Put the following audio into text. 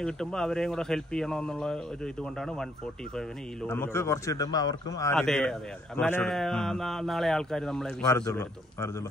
കിട്ടുമ്പോൾ അവരെയും കൂടെ ഹെൽപ്പ് ചെയ്യണമെന്നുള്ള ഒരു ഇതുകൊണ്ടാണ് 145-ന് ഈ ലോഡ്. നമുക്ക് കുറച്ച് കിട്ടുമ്പോൾ അവർക്കും ആ അതെ അതെ അതെ, എന്നാലേ നാളെ ആൾക്കാർ നമ്മളെ വരത്തുള്ളൂ.